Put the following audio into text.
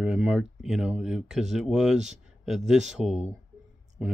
I marked, you know, because it was at this hole when